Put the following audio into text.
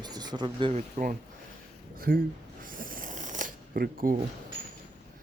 249 крон. Прикол.